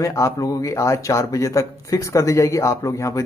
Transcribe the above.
आप लोगों की आज 4 बजे तक फिक्स कर दी जाएगी। आप लोग यहाँ पर।